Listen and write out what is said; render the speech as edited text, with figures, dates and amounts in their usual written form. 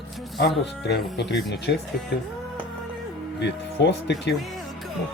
Агрус потрібно чистити від хвостиків. Ну,